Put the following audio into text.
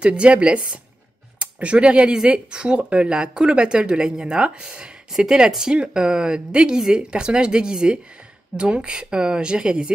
Diablesse. Je l'ai réalisé pour la Colo Battle de Laimiana. C'était la team déguisée, personnage déguisé. Donc j'ai réalisé.